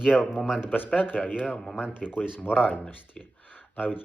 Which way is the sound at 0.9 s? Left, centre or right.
Left.